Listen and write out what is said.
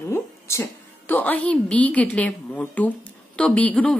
છે. તો અહીં બિગ એટલે મોટું, તો બિગનું.